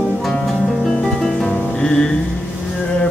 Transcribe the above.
E.